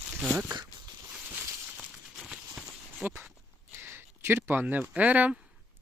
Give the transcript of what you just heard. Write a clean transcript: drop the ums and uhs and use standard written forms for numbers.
Так. Оп. Тюльпан Нев Ера.